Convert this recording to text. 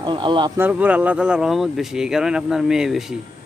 আল্লাহ আপনার উপর আল্লাহ তাআলার রহমত বেশি, এই কারণে আপনার মেয়ে বেশি।